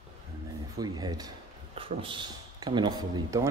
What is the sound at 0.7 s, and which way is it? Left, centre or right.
Speech, centre.